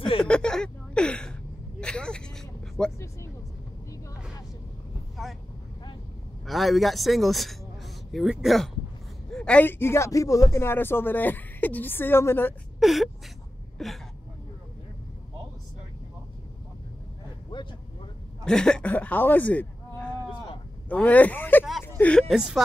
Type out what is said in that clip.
You sure? Yeah. What? Let's do singles. You go a lot faster. All right. All right, we got singles. Here we go. Hey, you got people looking at us over there. Did you see them in the... All the snow came off you fucker. Which? How was it? It's fine. It's fine.